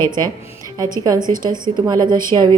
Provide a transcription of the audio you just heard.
घ्यायचं आहे. ह्याची कन्सिस्टन्सी तुम्हाला जशी हवी.